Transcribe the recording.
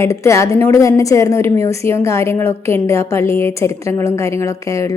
അടുത്ത് അതിനോട് തന്നെ ചേർന്ന് ഒരു മ്യൂസിയവും കാര്യങ്ങളൊക്കെ ഉണ്ട്. ആ പള്ളിയെ ചരിത്രങ്ങളും കാര്യങ്ങളൊക്കെ.